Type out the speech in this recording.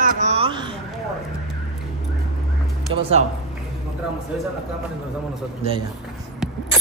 ¿Qué ha pasado? Nos encontramos, se besan las cámaras y nos besamos nosotros. Ya, ya.